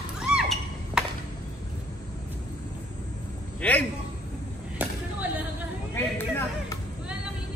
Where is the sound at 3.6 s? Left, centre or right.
Centre.